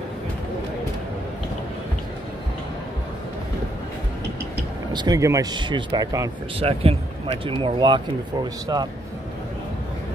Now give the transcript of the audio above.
I'm just gonna get my shoes back on for a second. Might do more walking before we stop.